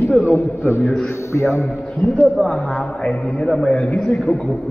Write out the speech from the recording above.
Runter, wir sperren Kinder daheim ein, die nicht einmal eine Risikogruppe.